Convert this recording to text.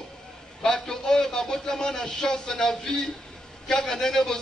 Bato oyo babotama na chance na vie kaka ndenge.